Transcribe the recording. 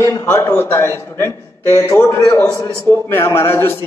Hurt होता है student. Cathode ray oscilloscope में हमारा जो